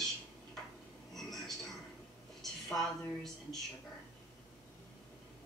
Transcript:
One last time. To fathers and sugar.